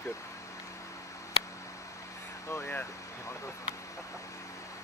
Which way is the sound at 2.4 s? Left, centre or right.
Left.